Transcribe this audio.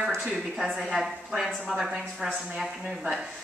For 2 because they had planned some other things for us in the afternoon, but.